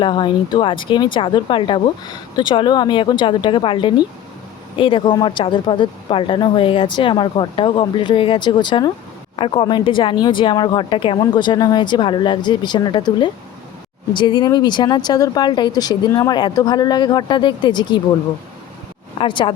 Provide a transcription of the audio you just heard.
হয়নি, তো আজকে আমি চাদর পাল্টাবো। তো চলো আমি এখন চাদরটাকে পাল্টে নিই। এই দেখো আমার চাদর ফাদর পাল্টানো হয়ে গেছে, আমার ঘরটাও কমপ্লিট হয়ে গেছে গোছানো। আর কমেন্টে জানিও যে আমার ঘরটা কেমন গোছানো হয়েছে, ভালো লাগছে বিছানাটা তুলে। যেদিন আমি বিছানার চাদর পাল্টাই তো সেদিন আমার এত ভালো লাগে ঘরটা দেখতে যে কি বলবো। আর চাদর।